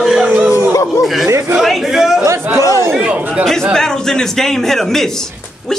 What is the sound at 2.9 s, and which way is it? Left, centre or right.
Speech, right.